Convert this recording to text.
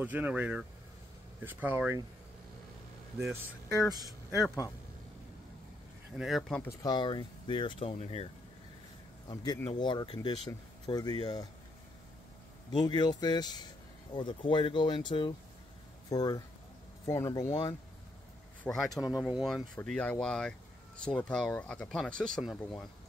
Generator is powering this air pump, and the air pump is powering the airstone in here. I'm getting the water condition for the bluegill fish or the koi to go into for form number one, for high tunnel number one, for DIY solar power aquaponic system number one.